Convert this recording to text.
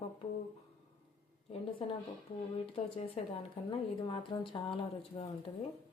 పప్పు, ఎండుశనగపప్పు వీటితో చేసేదానికన్నా ఇది మాత్రం చాలా రుచిగా ఉంటుంది.